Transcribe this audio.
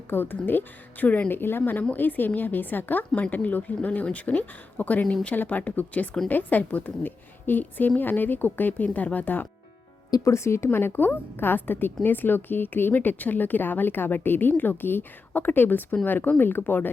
అవుతుంది. చూడండి, ఇలా మనము ఈ సేమియా వేసాక మంటని లో ఫ్లేమ్లోనే ఉంచుకుని ఒక 2 నిమిషాల పాటు కుక్ చేసుకుంటే సరిపోతుంది. ఈ సేమియా అనేది కుక్ అయిపోయిన తర్వాత ఇప్పుడు స్వీట్ మనకు కాస్త థిక్నెస్లోకి, క్రీమీ టెక్స్చర్లోకి రావాలి కాబట్టి దీంట్లోకి 1 టేబుల్ స్పూన్ వరకు మిల్క్ పౌడర్.